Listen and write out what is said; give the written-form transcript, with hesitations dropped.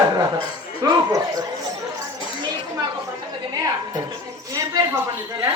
సూపు. మీకు మాకు ప్రసన్నగానే. ఏం పేరు పాప నీ పేరు?